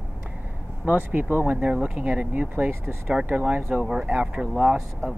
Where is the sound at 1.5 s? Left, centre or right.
Centre.